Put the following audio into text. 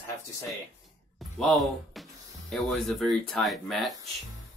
Have to say? Well, it was a very tight match.